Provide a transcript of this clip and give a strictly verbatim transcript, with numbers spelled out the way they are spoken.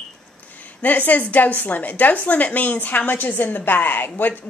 Then it says dose limit. Dose limit means how much is in the bag. What,